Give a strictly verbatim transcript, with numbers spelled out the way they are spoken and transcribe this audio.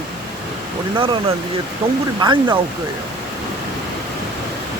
우리나라는 이게 동굴이 많이 나올 거예요.